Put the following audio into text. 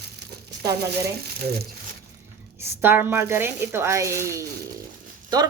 Star Margarine. Evet. Star Margarine. Ito ay.